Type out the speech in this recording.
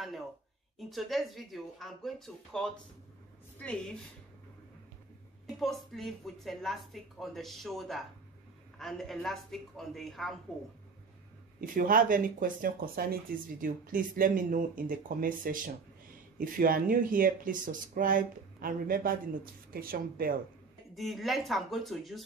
Channel. In today's video, I'm going to cut sleeve, simple sleeve with elastic on the shoulder and elastic on the armhole. If you have any question concerning this video, please let me know in the comment section. If you are new here, please subscribe and remember the notification bell. The length I'm going to use.